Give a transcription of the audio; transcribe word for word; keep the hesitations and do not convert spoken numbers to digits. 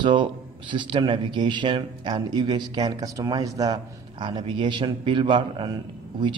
So system navigation, and you guys can customize the uh, navigation pill bar, and which.